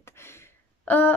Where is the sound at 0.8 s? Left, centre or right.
Left.